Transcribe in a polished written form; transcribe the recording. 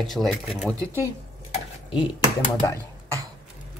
Ću lepo umutiti i idemo dalje.